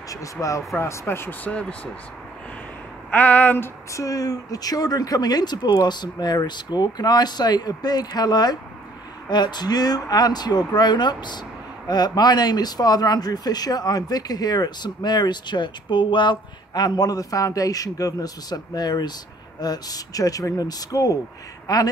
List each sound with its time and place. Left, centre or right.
0.1 s speech: left
0.7 s speech: left
1.5 s speech: centre
3.1 s a sound: centre
3.9 s speech: left